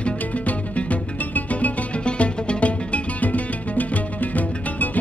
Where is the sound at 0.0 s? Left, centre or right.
Left.